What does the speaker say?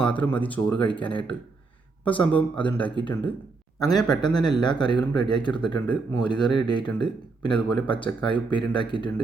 മാത്രം മതി ചോറ് കഴിക്കാനായിട്ട്. അപ്പോൾ സംഭവം അതുണ്ടാക്കിയിട്ടുണ്ട്. അങ്ങനെ പെട്ടെന്ന് തന്നെ എല്ലാ കറികളും റെഡിയാക്കി എടുത്തിട്ടുണ്ട്. മോര് കറി റെഡി ആയിട്ടുണ്ട്. പിന്നെ അതുപോലെ പച്ചക്കായ ഉപ്പേരി ഉണ്ടാക്കിയിട്ടുണ്ട്.